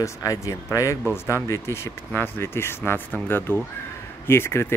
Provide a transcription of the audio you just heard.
1. Проект был сдан в 2015-2016 году. Есть крытый